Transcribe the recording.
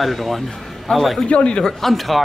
On. I like it. Y'all need to. I'm tired.